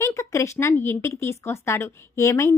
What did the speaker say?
ఇంకా కృష్ణని ఇంటికి తీసుకొస్తాడు. ఏమైంది?